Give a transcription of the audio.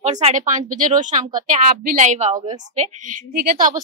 और 5:30 बजे रोज शाम को आते हैं, आप भी लाइव आओगे उस पर, ठीक है? तो आप।